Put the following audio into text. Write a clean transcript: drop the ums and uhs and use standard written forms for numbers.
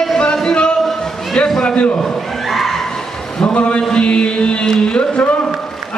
Para tiro. 10 para tiro. Número 28.